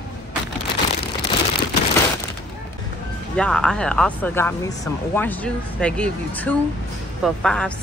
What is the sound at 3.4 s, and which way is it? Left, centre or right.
Speech, centre.